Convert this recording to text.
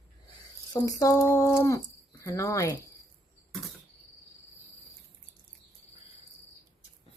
ส้มๆ หาหน้อย